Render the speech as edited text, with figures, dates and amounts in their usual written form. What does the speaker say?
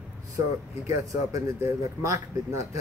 So he gets up and they're like makbid not to